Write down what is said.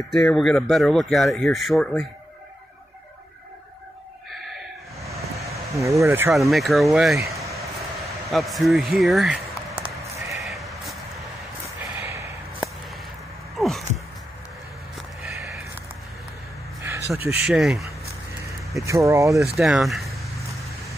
There, we'll get a better look at it here shortly. And we're going to try to make our way up through here. Oh, such a shame. They tore all this down.